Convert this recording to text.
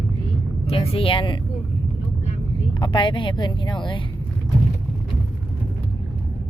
จึงสิอัน เอาไปให้เพิ่นพี่น้องเอ้ย